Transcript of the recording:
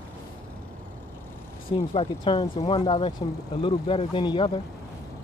Seems like it turns in one direction a little better than the other.